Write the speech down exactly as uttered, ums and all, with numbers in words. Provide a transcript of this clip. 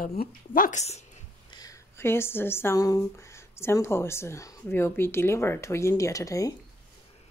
Wax. Here's some samples will be delivered to India today.